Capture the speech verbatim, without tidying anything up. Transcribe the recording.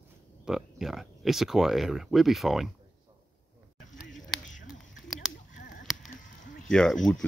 But, yeah, it's a quiet area. We'll be fine. Yeah, that wood was.